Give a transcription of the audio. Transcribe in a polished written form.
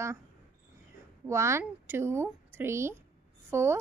1 2 3 4.